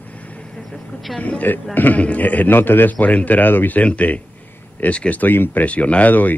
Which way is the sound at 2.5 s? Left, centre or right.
Left.